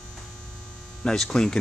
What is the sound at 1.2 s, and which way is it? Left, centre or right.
Speech, centre.